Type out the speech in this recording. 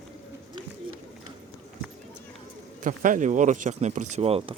Кафе ліворуч як не працювало так.